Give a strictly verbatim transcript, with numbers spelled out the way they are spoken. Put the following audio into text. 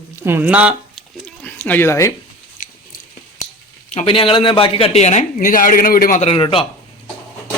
ഉം, എന്നാ ഇതായി. അപ്പം ഇനി ഞങ്ങളിന്ന് ബാക്കി കട്ട് ചെയ്യണേ. ഇനി ചായ കുടിക്കണ വീഡിയോ മാത്രമേ ഉള്ളൂ കേട്ടോ.